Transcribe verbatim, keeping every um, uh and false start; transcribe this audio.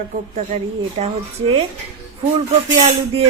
কোপ্তাকারি। এটা হচ্ছে ফুলকপি আলু দিয়ে।